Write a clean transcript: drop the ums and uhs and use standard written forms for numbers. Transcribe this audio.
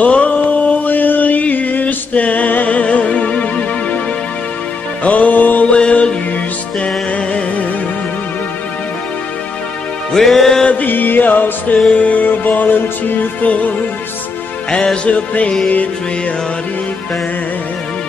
Oh, will you stand? Oh, will you stand with the Ulster Volunteer Force as a patriotic band?